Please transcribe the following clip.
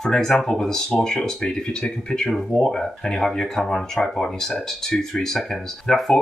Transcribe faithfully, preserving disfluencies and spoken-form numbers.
For an example, with a slow shutter speed, if you take a picture of water and you have your camera on a tripod and you set it to two, three seconds, that